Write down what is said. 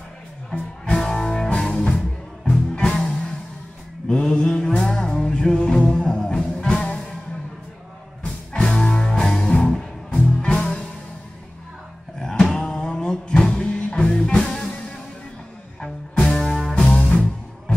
Buzzing round your hive. I'm a king bee, baby.